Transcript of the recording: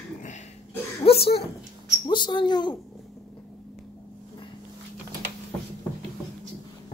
What's on your...